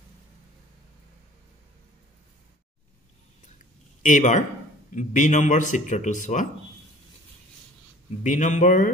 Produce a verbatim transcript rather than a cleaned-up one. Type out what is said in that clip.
এইবাৰ B number চিত্ৰটো চোৱা। B number.